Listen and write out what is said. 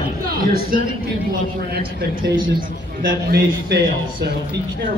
You're setting people up for expectations that may fail, so be careful.